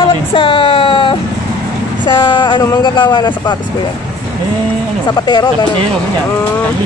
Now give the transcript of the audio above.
Tawag sa ano, manggagawa ng sapatos, kuya? Eh, ano? Sapatero, ganun. Sapatero, ganyan.